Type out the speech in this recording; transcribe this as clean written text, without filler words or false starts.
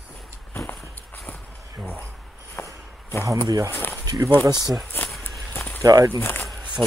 Ja, da haben wir die Überreste der alten